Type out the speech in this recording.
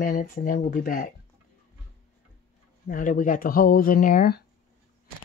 Minutes, and then we'll be back. Now that we got the holes in there.